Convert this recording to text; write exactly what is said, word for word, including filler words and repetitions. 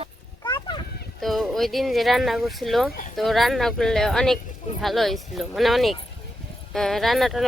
তো ওই দিন যে রান্না করছিল, তো রান্না করলে অনেক ভালো হয়েছিল, মানে অনেক রান্নাটা।